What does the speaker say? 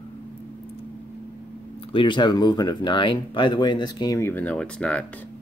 Leaders have a movement of 9, by the way, in this game, even though it's not